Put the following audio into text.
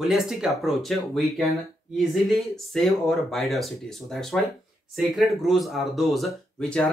Holistic approach, we can easily save our biodiversity. So that's why sacred groves are those which are